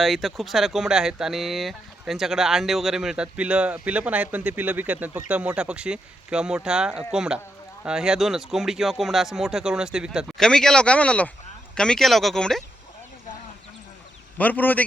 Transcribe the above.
इथं खूप साऱ्या कोंबड्या आहेत आणि त्यांच्याकडे अंडे वगैरे मिळतात. पिलं पिलं पण आहेत, पण ते पिलं विकत नाहीत. फक्त मोठा पक्षी किंवा मोठा कोंबडा, ह्या दोनच, कोंबडी किंवा कोंबडा असं मोठं करूनच ते विकतात. कमी केला का म्हणालो? कमी केला का कोंबडे? भरपूर होते.